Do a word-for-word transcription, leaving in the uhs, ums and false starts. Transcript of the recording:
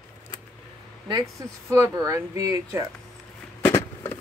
Next is Flubber on V H S.